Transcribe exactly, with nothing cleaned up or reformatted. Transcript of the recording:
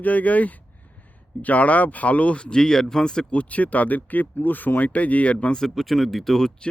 জায়গায় যারা ভালো যেই অ্যাডভান্সে করছে, তাদেরকে পুরো সময়টাই যেই অ্যাডভান্সের পেছনে দিতে হচ্ছে।